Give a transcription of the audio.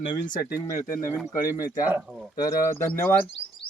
नवीन setting मिळते, नवीन कळी मिळत्या. हो. तर धन्यवाद.